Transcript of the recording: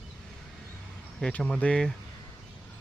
याच्यामध्ये.